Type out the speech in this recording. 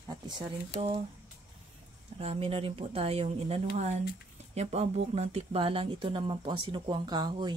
At isa rin to. Marami na rin po tayong inanuhan. Yan po ang buhok ng tikbalang. Ito naman po ang sinukuang kahoy.